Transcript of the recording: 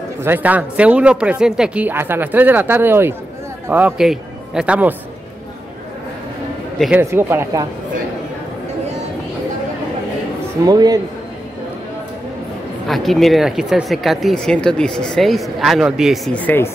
Pues ahí está, C1 presente aquí hasta las 3 de la tarde hoy. Ok, ya estamos. Déjenme, sigo para acá. Muy bien. Aquí miren, aquí está el Cecati 116. Ah, no, 16.